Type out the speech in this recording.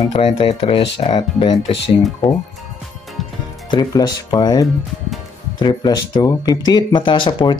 33 at 25. 3 plus 5, 3 plus 2, 58, mataas sa 40.